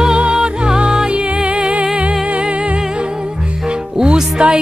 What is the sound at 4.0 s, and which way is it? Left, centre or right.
Music, right.